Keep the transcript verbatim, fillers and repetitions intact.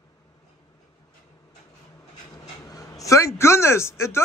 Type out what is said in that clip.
Thank goodness it does.